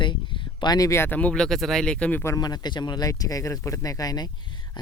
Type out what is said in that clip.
पाणी बी आता मुबलकच राहिले कमी प्रमाणात, त्याच्यामुळं लाईटची काही गरज पडत नाही, काय नाही.